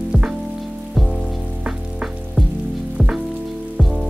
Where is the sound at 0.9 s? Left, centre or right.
Centre.